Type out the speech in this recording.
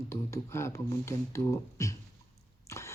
Dukkhā pamuñcantu.